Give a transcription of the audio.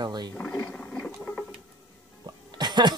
Really.